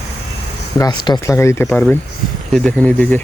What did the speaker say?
গাছ টাছ লাগাই দিতে পারবেন। এই দেখেন এদিকে।